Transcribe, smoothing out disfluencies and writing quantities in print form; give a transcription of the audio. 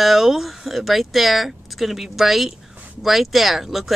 Right there. It's going to be right there. Look.